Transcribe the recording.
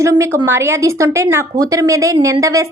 మీకు మర్యాద ఇస్తుంటే నా కూతురు మీదే నింద.